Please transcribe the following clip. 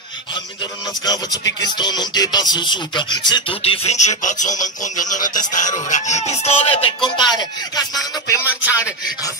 A mi non scavazzo perché sto non ti passo sopra. Se tu ti fingi pazzo manco un giorno la testa rura. Pistole per contare, casmano per mangiare.